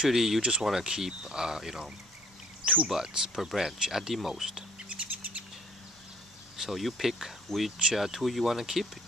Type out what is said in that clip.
Usually you just want to keep 2 buds per branch at the most. So you pick which two you want to keep.